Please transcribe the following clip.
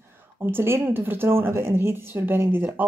Om te leren te vertrouwen op de energetische verbinding die er